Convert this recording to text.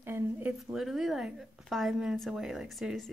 And it's literally like 5 minutes away, like seriously.